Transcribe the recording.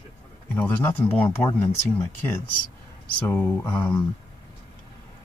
You know, there's nothing more important than seeing my kids. So,